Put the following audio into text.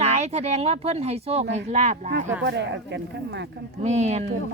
ลายแสดงว่าเพิ่นให้โชคให้ลาภหลาย เฮาก็บ่ได้เอากันข้ามมาข้าม แม่น